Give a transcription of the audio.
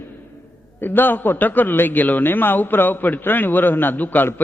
10 કો ટક્કર લઈ ગયેલો ને એમાં ઉપરા ઉપર 3 વર્ષના દુકાળ.